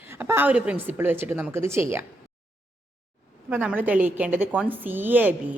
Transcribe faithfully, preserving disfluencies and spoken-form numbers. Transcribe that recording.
അപ്പോൾ ആ ഒരു പ്രിൻസിപ്പിൾ വെച്ചിട്ട് നമുക്കിത് ചെയ്യാം. അപ്പോൾ നമ്മൾ തെളിയിക്കേണ്ടത് കോൺ C A B.